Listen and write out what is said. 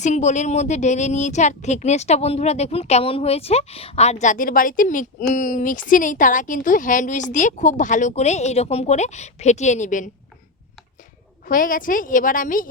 Mixing বোলের মধ্যে ঢেলে নিয়েছি। আর থিকনেসটা বন্ধুরা দেখুন কেমন হয়েছে। আর যাদের বাড়িতে মিক্সি নেই তারা কিন্তু হ্যান্ড which দিয়ে খুব ভালো করে এইরকম করে ফেটিয়ে নেবেন। হয়ে গেছে। এবার আমি